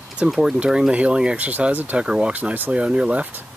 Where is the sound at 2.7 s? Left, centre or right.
Centre.